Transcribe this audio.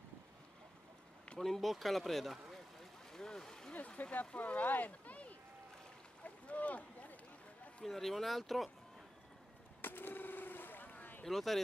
Con in bocca la preda. You just took that for a ride. Qui ne arriva un altro e lo.